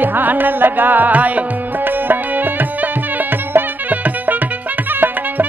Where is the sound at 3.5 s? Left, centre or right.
Right.